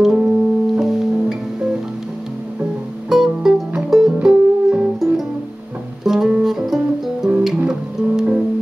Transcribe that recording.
(no speech)